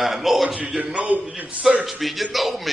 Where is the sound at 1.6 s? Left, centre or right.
Centre.